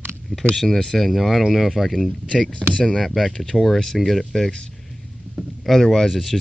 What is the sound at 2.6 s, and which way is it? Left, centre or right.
Speech, left.